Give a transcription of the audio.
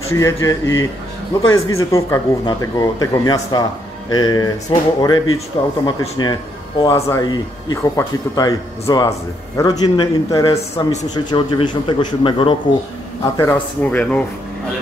Przyjedzie i no to jest wizytówka główna tego miasta. Słowo Orebić to automatycznie oaza i chłopaki tutaj z oazy. Rodzinny interes, sami słyszycie, od 97 roku, a teraz mówię, no.